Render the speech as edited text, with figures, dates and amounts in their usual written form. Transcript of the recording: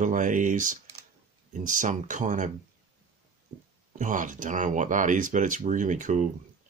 Overlays in some kind of, oh, I don't know what that is, but it's really cool.